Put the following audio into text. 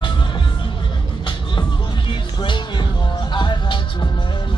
Who keeps bringing more? I've had too many.